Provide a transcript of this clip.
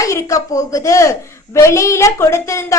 இருக்க போகுது. வெளியில கொடுத்திருந்த.